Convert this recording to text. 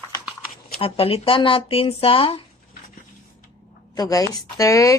At palitan natin sa ito guys, third.